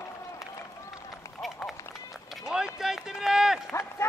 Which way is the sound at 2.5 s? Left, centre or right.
Centre.